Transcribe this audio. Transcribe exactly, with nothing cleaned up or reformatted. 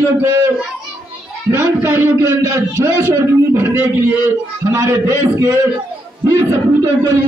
को क्रांतिकारियों के अंदर जोश और जुनून भरने के लिए हमारे देश के वीर सपूतों को।